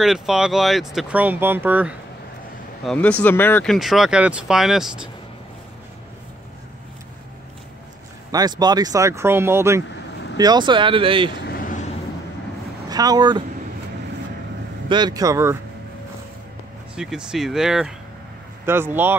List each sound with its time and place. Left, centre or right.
0.0 s speech: centre
2.8 s speech: centre
8.3 s speech: centre
11.4 s vehicle: left
12.9 s speech: centre
14.9 s speech: centre
16.9 s speech: centre